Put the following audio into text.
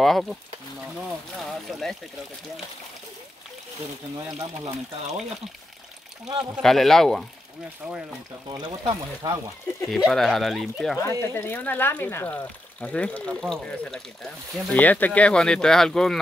Abajo, pues. No, solo este creo que tiene. Pero que no andamos la mentada olla, pues. Sacarle el agua. Mientras todos le botamos esa agua. Sí, para dejarla limpia. Ah, este tenía una lámina. ¿Así? Pero se la quitaron. ¿Y este qué, Juanito? ¿Es algún